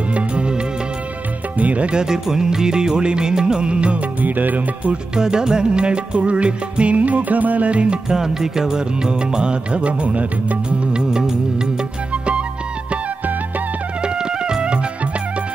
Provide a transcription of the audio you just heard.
നിറകതിർ പുഞ്ചിരി ഒളിമിന്നുന്നു വിടരും പുഷ്പദലങ്ങൾക്കുള്ളിൽ നിൻമുഖമലരിൻ കാന്തി കവർന്നു മാധവമുണരുന്നു.